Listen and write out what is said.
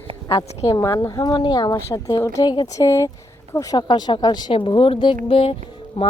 আজকে মানহামনি আমার সাথে উঠে গেছে। খুব সকাল সকাল সে ভোর দেখবে। মা।